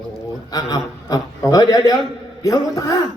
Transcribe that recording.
อ่ะ เฮ้ยเดี๋ยวเดี๋ยวเดี๋ยวหลวงตา